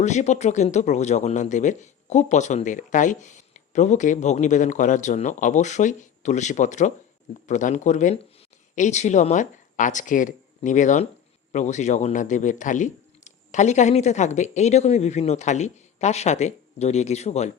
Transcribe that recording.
তুলসীপত্র কিন্তু প্রভু জগন্নাথ দেবের খুব পছন্দের, তাই প্রভুকে ভোগ নিবেদন করার জন্য অবশ্যই তুলসীপত্র প্রদান করবেন। এই ছিল আমার আজকের নিবেদন প্রভু শ্রী জগন্নাথ দেবের থালি। থালি কাহিনীতে থাকবে এইরকমই বিভিন্ন থালি, তার সাথে জড়িয়ে কিছু গল্প।